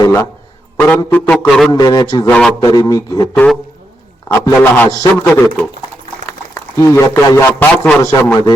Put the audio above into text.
राहिला, परंतु तो करून देण्याची जबाबदारी मी घेतो. आपल्याला हा शब्द देतो की येत्या या 5 वर्षामध्ये.